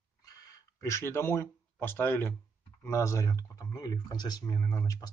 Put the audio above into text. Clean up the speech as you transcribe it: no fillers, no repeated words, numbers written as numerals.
Пришли домой, поставили на зарядку, там, ну или в конце смены на ночь поставили.